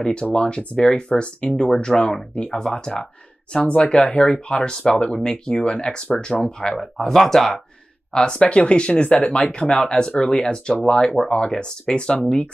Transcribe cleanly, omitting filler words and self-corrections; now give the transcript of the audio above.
Ready to launch its very first indoor drone, the Avata. Sounds like a Harry Potter spell that would make you an expert drone pilot. Avata! Speculation is that it might come out as early as July or August. Based on leaks